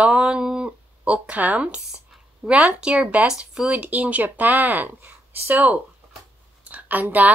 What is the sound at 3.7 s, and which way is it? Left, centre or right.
Speech, right.